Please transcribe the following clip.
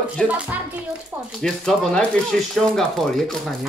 Trzeba bardziej otworzyć. Wiesz co, bo najpierw się ściąga folię, kochanie.